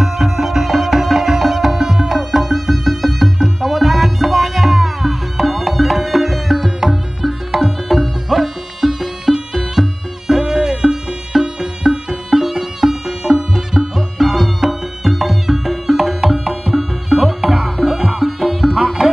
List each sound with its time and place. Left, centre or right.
0.0 s music: centre